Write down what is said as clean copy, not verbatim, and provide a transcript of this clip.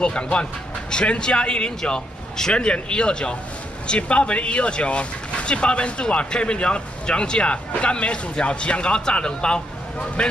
仝款，全家109，全联129，一包卖你129哦，这包免煮啊，退免就通食，干梅薯条，一人共我炸两包。免。